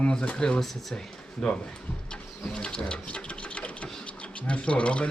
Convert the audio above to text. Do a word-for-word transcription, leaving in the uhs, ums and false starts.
Воно закрилося цей. Добре. Воно ще раз. Ну що, робить?